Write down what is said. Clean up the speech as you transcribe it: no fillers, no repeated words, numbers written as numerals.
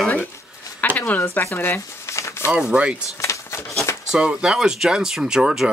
Really? It. I had one of those back in the day. All right. So that was Jens from Georgia.